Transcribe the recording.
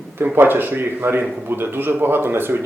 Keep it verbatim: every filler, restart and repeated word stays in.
Тим паче, що їх на ринку буде дуже багато. На сьогодні.